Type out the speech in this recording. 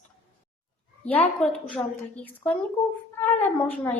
Ja akurat użyłam takich składników, ale można